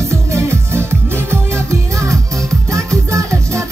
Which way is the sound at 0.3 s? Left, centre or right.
Right.